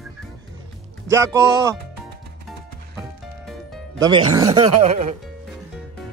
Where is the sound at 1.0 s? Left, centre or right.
Centre.